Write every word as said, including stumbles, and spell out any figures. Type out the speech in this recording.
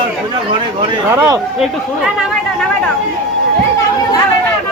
দাঁড়াও একটু শোনো। নামাই দাও, নামাই দাও।